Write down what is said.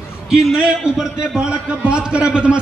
कि नए उभरते बालक बात करे बदमाशी।